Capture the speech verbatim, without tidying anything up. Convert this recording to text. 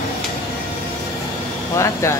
What the